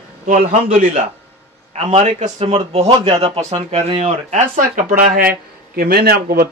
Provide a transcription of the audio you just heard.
तो अल्हम्दुलिल्लाह हमारे कस्टमर बहुत ज़्यादा पसंद कर रहे हैं और ऐसा कपड़ा है कि मैंने आपको।